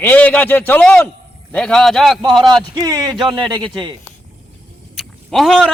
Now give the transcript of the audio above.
ঠিক আছে, চলুন দেখা যাক মহারাজ কি জন্য ডেকেছে। মহারাজ।